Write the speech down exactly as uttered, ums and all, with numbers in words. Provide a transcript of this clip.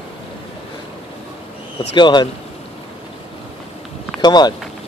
Let's go, hun. Come on.